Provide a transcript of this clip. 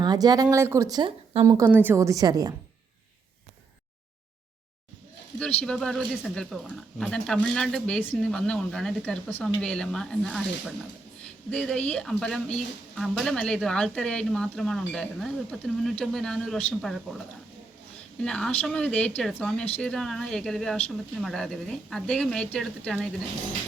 ആചാരങ്ങളെക്കുറിച്ച് നമുക്കൊന്ന് ചോദിച്ചറിയാം. ഇതൊരു ശിവപാർവതി സങ്കല്പമാണ്. അതാണ് തമിഴ്നാട് ബേസിൽ നിന്ന് വന്നുകൊണ്ടാണ് ഇത് കറുപ്പസ്വാമി വേലമ്മ എന്ന് അറിയപ്പെടുന്നത്. ഇത് ഈ അമ്പലമല്ല, ഇത് ആൽത്തറയായിട്ട് മാത്രമാണ് ഉണ്ടായിരുന്നത്. ഒരു 350-400 വർഷം പഴക്കമുള്ളതാണ്. പിന്നെ ആശ്രമം ഇത് ഏറ്റെടുത്ത് സ്വാമി അശ്വരാണ് ഏകലവ്യ ആശ്രമത്തിന് മഠാധിപതി. അദ്ദേഹം ഏറ്റെടുത്തിട്ടാണ് ഇതിന്.